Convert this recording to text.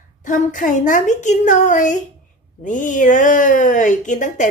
ทำไข่น้ำให้กินหน่อย นี่เลย กินตั้งแต่